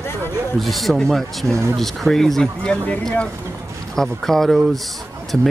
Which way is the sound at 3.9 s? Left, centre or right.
Centre.